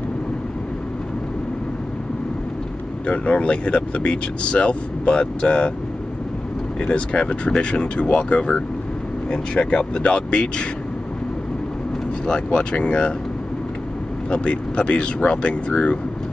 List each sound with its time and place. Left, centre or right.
3.1 s speech: left
6.9 s speech: left
12.3 s speech: centre
14.3 s speech: centre